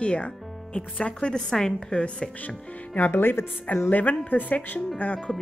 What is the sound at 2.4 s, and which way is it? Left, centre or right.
Speech, left.